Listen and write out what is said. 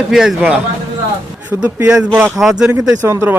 পেঁয়াজ বড়া, শুধু পেঁয়াজ বড়া খাওয়ার জন্য কিন্তু এই চন্দ্র।